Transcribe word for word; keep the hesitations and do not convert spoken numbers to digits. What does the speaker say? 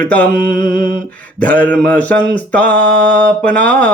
ধর্ম সংস্থাপনা।